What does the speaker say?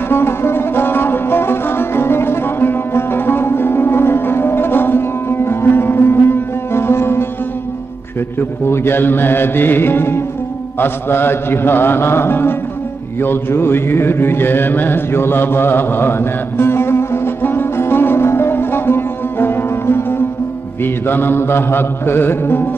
Kötü kul gelmedi asla cihana, yolcu yürüyemez yola bahane. Vicdanımda hakkı.